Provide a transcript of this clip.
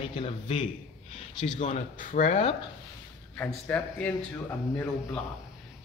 Making a V. She's going to prep and step into a middle block.